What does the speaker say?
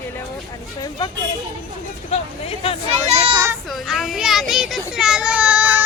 गेल्यावर आणि स्वयंपाक करायचं बिलकुलच काम नाही राहणार. आम्ही आता इथंच राहिलो.